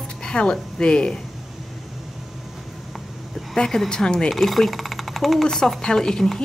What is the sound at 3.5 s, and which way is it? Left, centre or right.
Speech, centre.